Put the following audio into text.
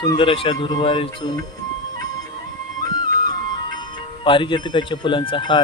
सुंदर अशा दुर्वा रचून पारिजातकाच्या फुलांचा हार.